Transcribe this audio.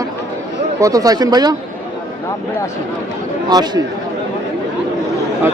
কত চাইছেন ভাইয়া? 80।